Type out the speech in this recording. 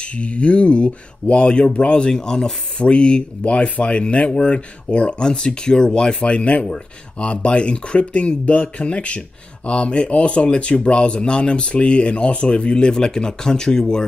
You while you're browsing on a free Wi-Fi network or unsecure Wi-Fi network by encrypting the connection. It also lets you browse anonymously, and also if you live like in a country where